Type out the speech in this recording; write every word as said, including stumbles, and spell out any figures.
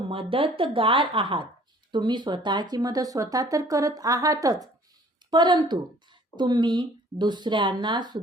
मदतगार आहात. तुम्ही स्वतःची मदत स्वतः तर करत आहातच, परंतु तुम्ही दुसऱ्यांना.